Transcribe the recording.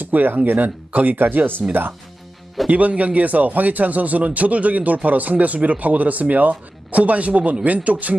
축구의 한계는 거기까지였습니다. 이번 경기에서 황희찬 선수는 저돌적인 돌파로 상대 수비를 파고들었으며 후반 15분 왼쪽 측면